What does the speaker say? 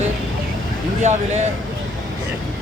இந்தியாவிலே.